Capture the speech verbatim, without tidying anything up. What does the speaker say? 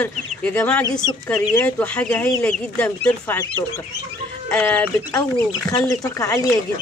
يا جماعة دي سكريات وحاجه هايلة جدا، بترفع الطاقة، آه بتقوي وبتخلي طاقة عالية جدا.